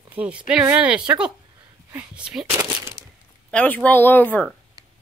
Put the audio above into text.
Can you spin around in a circle? Spin. That was roll over.